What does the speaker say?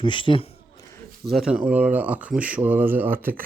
Zaten oralara akmış. Oraları artık.